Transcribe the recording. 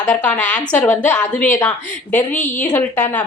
அதற்கான ஆன்சர் வந்து அதுவே தான், டெர்ரி ஈகிள்டன்.